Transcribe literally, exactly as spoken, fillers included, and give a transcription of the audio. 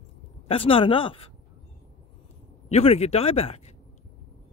That's not enough. You're gonna get dieback.